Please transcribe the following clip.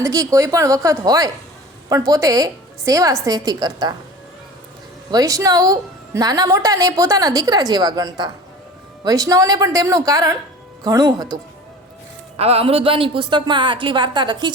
માંદગી કોઈ પણ વખત હોય પણ પોતે સેવા સ્નેહથી કરતા. વૈષ્ણવ નાના મોટાને પોતાના દીકરા જેવા ગણતા. વૈષ્ણવને પણ તેમનું કારણ ઘણું હતું. આવા અમૃતબાની પુસ્તકમાં આટલી વાર્તા લખી.